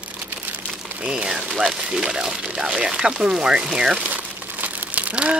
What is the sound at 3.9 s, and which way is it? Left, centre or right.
Crumpling, right.